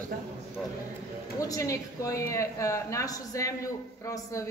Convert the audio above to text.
Učenik koji je našu zemlju proslavio.